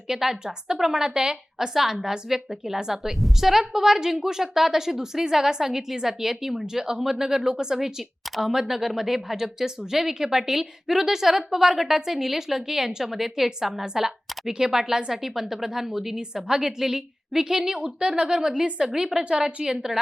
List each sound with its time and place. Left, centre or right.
0.1 s a woman's voice: centre
17.7 s a woman's voice: right